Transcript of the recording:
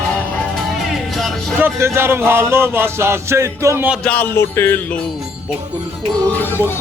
সাথে যার ভালোবাসা সেই তো মজা লোটেলো। বকুল ফুল।